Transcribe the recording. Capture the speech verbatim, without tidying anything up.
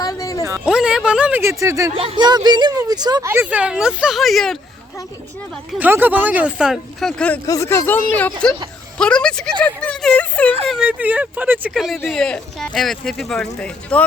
O ne, bana mı getirdin? Ya benim mi bu, çok güzel. Nasıl hayır? Kanka içine bak. Kanka bana göster. Kanka kazı kazan mı yaptın? Para mı çıkacak Bilge, en sevdiğim hediye. Para çıkan hediye. Evet, happy birthday. Doğum